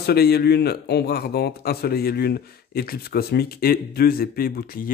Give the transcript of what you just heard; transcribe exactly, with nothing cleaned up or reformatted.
Soleil et lune, ombre ardente, un soleil et lune, éclipse cosmique et deux épées boucliers.